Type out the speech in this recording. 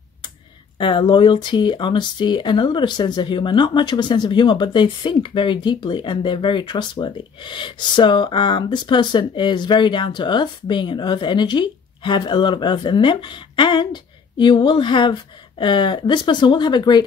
Loyalty, honesty, and a little bit of sense of humor. Not much of a sense of humor, but they think very deeply and they're very trustworthy. So this person is very down to earth, being an earth energy, have a lot of earth in them, and you will have, this person will have a great